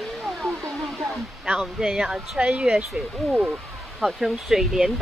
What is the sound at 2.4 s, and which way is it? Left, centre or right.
Speech, right.